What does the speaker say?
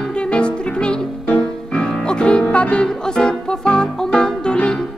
Med stryknin och krypa bur och se på fan och mandolin.